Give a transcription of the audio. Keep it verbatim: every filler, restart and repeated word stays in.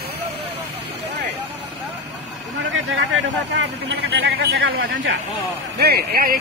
তোমালোকে জেগাটো এডোখৰ পৰা তোমালোকে বেলেগ এটা জেগা লোৱা, জানিছা দেই।